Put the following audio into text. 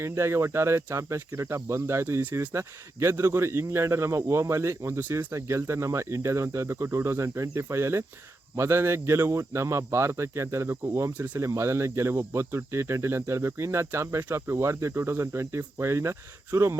ಇಂಡಿಯಾಗೆ ಒಟ್ಟಾರೆ ಚಾಂಪಿಯನ್ಸ್ ಕಿರೀಟ ಬಂದಾಯಿತು. ಈ ಸೀರೀಸ್ನ ಗೆದ್ರು ಗುರು ಇಂಗ್ಲೆಂಡ್. ನಮ್ಮ ಹೋಮಲ್ಲಿ ಒಂದು ಸೀರೀಸ್ನ ಗೆಲ್ತಾರೆ ನಮ್ಮ ಇಂಡಿಯಾದವರು ಅಂತ ಹೇಳ್ಬೇಕು. 2025ಅಲ್ಲಿ ಮೊದಲನೇ ಗೆಲುವು ನಮ್ಮ ಭಾರತಕ್ಕೆ ಅಂತ ಹೇಳ್ಬೇಕು. ಹೋಮ್ ಸೀರೀಸಲ್ಲಿ ಮೊದಲನೇ ಗೆಲುವು ಬತ್ತು ಟಿ20 ಅಂತ ಹೇಳ್ಬೇಕು. ಇನ್ನು ಚಾಂಪಿಯನ್ಸ್ ಟ್ರೋಫಿ ವರದಿ 2025ನ ಶುರು.